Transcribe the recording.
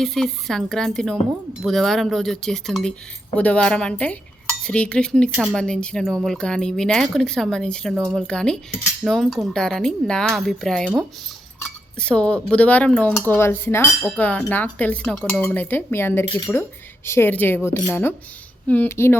సంక్రాంతి నోము బుధవారం రోజు వచ్చేస్తుంది. బుధవారం అంటే శ్రీకృష్ణునికి సంబంధించిన నోములు కానీ, వినాయకునికి సంబంధించిన నోములు కానీ నోముకుంటారని నా అభిప్రాయము. సో బుధవారం నోముకోవాల్సిన ఒక నాకు తెలిసిన ఒక నోమునైతే మీ అందరికీ ఇప్పుడు షేర్ చేయబోతున్నాను. ఈ